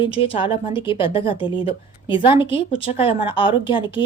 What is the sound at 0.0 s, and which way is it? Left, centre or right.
A woman's voice, centre.